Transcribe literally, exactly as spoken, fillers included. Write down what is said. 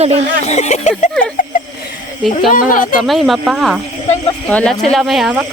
Di ka kamay mapaa. Wala sila may hawak.